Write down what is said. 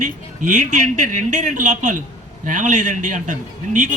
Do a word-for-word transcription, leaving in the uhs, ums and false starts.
ఏంటి అంటే రెండే రెండు లోపాలు, ప్రేమ లేదండి అంటారు. నీకు.